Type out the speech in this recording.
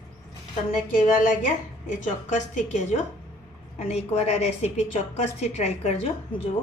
તમને કેવા લાગ્યા એ ચોક્કસથી કહેજો અને એકવાર આ રેસીપી ચોક્કસથી ટ્રાય કરજો. જુઓ.